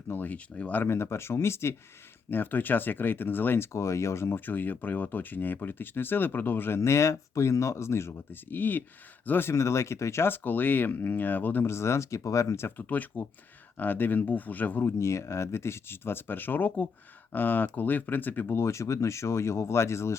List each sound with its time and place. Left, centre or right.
0.1 s speech: left
0.9 s speech: left
11.7 s speech: left
12.9 s speech: left
14.8 s speech: left